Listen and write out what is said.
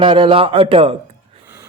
अटक.